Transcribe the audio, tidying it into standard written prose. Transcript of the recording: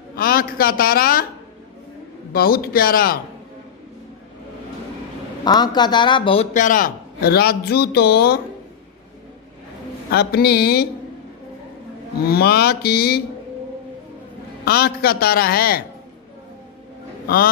आंख का तारा बहुत प्यारा, आंख का तारा बहुत प्यारा। राजू तो अपनी माँ की आंख का तारा है।